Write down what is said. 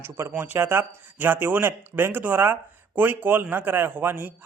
ઉપર પહોંચ્યા હતા, જ્યાં તેઓને બેંક દ્વારા કોઈ કોલ ન કરાયા હોવાની.